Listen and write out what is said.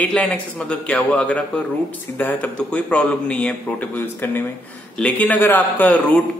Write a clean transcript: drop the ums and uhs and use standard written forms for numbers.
Straight line access मतलब क्या हुआ, अगर आपका रूट सीधा है तब तो कोई प्रॉब्लम नहीं है प्रोटेपो यूज करने में, लेकिन अगर आपका रूट